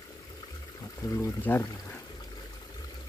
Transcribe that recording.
Pager lunjar.